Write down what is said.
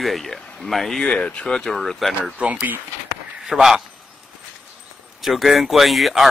越野，买一越野车就是在那儿装逼，是吧？就跟关于二。